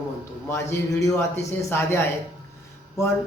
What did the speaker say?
म्हणतो. माझे व्हिडिओ अतिशय साधे आहेत, पण.